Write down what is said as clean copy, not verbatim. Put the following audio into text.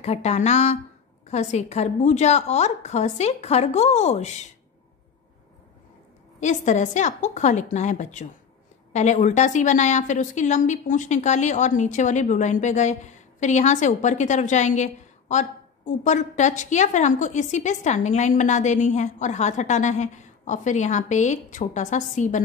खटाना, ख से खरबूजा और ख से खरगोश। इस तरह से आपको ख लिखना है बच्चों। पहले उल्टा सी बनाया, फिर उसकी लंबी पूंछ निकाली और नीचे वाली ब्लू लाइन पे गए, फिर यहाँ से ऊपर की तरफ जाएंगे और ऊपर टच किया, फिर हमको इसी पे स्टैंडिंग लाइन बना देनी है और हाथ हटाना है और फिर यहाँ पे एक छोटा सा सी बना।